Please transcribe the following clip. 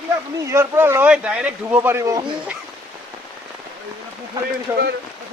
আপুনি ইয়াৰ পৰা লৈ ডাইৰেক্ট ধুব পাৰিব।